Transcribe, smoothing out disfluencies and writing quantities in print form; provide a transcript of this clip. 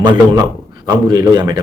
မလုံလောက်ဘူး။ ကောင်းမှုတွေလုပ်ရမယ်။